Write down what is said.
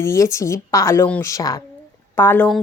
দিয়েছি পালং শাক। পালং।